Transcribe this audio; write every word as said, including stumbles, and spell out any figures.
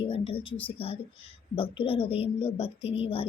వంటలు చూసి కాదు. భక్తుల హృదయంలో భక్తిని, వారి.